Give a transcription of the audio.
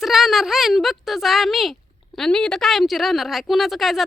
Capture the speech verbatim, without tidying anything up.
राहणार आहे आणि बघतोच आम्ही. आणि मी इथं कायमची राहणार आहे. कुणाचं काय जात.